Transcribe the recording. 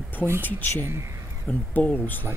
Pointy chin and balls like.